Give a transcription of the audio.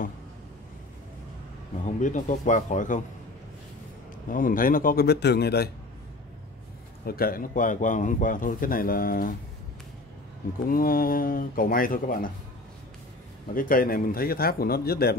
Mà không biết nó có qua khỏi không. Đó, mình thấy nó có cái vết thương ngay đây. Thôi kệ nó qua qua mà không qua thôi. Cái này là mình cũng cầu may thôi các bạn ạ. Mà cái cây này mình thấy cái tháp của nó rất đẹp.